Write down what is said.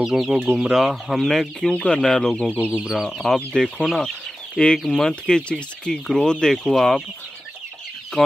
लोगों को गुमराह हमने क्यों करना है लोगों को गुमराह? आप देखो ना, एक मंथ के चिक्स की ग्रोथ देखो आप।